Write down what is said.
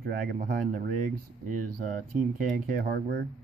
Dragging behind the rigs is Team K&K Hardware.